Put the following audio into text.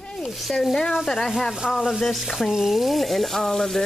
Okay, so now that I have all of this clean and all of